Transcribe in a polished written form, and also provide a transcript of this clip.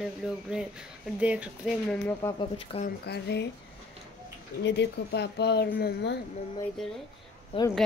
लोग और देख सकते हैं मम्मा पापा कुछ काम कर रहे हैं। ये देखो पापा और मम्मा, मम्मा इधर है और।